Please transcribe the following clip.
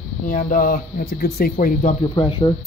And it's a good safe way to dump your pressure.